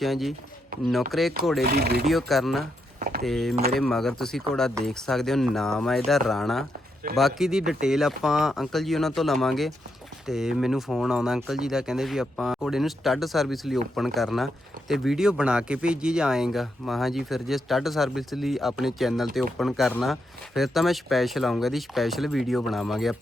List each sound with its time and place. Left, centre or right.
0.0 s speech: centre
1.6 s speech: right
2.0 s speech: centre
3.5 s speech: right
3.8 s speech: centre